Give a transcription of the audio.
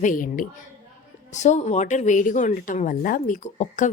వేయండి. So water వేడిగా ఉండటం వల్ల మీకు ఒక్క